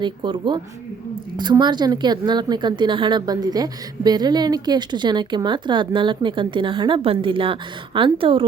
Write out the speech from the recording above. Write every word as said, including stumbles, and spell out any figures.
ತಾರೀಕುವರೆಗೂ ಸುಮಾರು ಜನಕ್ಕೆ ಹದಿನಾಲ್ಕನೇ ಕಂತಿನ ಹಣ ಬಂದಿದೆ. ಬೆರಳೆಣಿಕೆಯಷ್ಟು ಜನಕ್ಕೆ ಮಾತ್ರ ಹದಿನಾಲ್ಕನೇ ಕಂತಿನ ಹಣ ಬಂದಿಲ್ಲ. ಅಂಥವರು.